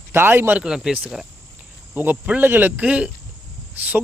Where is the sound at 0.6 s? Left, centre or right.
Centre.